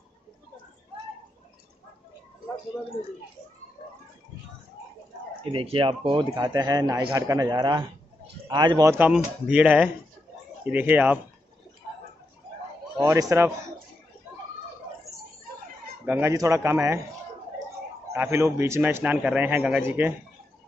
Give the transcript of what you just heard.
ये देखिए आपको दिखाते हैं नाई घाट का नज़ारा। आज बहुत कम भीड़ है, ये देखिए आप। और इस तरफ गंगा जी थोड़ा कम है, काफ़ी लोग बीच में स्नान कर रहे हैं गंगा जी के।